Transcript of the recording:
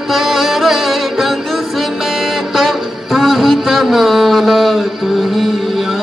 तेरे ढंग से मैं तो तू ही था मौला तू ही।